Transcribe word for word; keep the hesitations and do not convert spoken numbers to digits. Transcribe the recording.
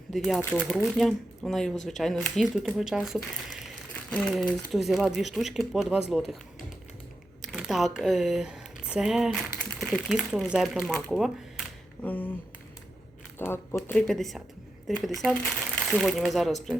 дев'ятого грудня. Вона його, звичайно, з'їсть до того часу. Е, То взяла дві штучки по два злотих. Так, е, це таке тісто зебра макова. М, Так, по три п'ятдесят. три п'ятдесят. Сьогодні ми зараз, в принципі,